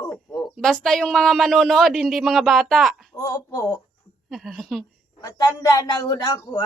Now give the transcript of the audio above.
Opo. Basta yung mga manonood, hindi mga bata. Opo. Matanda na gud ako.